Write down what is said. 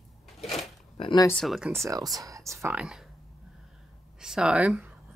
But no silicone cells, it's fine. So.